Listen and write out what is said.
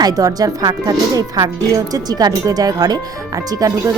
এই দরজার ফাঁক থাকে যে, এই ফাঁক দিয়ে হচ্ছে চিকা ঢুকে যায় ঘরে। আর চিকা ঢুকে।